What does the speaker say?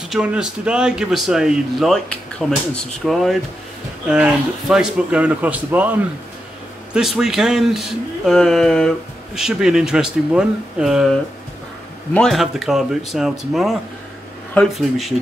For joining us today. Give us a like, comment and subscribe, and Facebook going across the bottom. This weekend should be an interesting one. Might have the car boot sale tomorrow. Hopefully we should.